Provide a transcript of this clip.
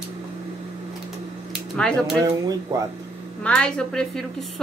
Mas então é 1 em 4. Mas eu prefiro que só.